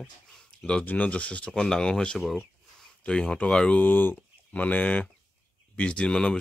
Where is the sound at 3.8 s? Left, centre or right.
Left.